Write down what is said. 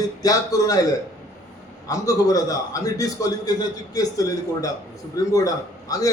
त्याग करून आयले. आमकां खबर आसा, आमी डिस्क्वॉलिफिकेशनाची केस चलयली कोर्टाक, सुप्रीम कोर्टाक आमी.